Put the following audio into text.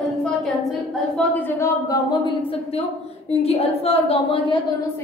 Alpha cancel, alpha की जगह आप गामा भी लिख सकते हो क्योंकि अल्फा और गामा क्या है, दोनों।